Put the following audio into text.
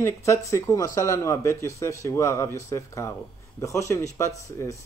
הנה קצת סיכום עשה לנו הבית יוסף שהוא הרב יוסף קארו. בחושן משפט.